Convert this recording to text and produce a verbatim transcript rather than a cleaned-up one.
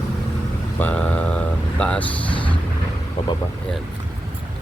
Pa taas, pababa, ayan.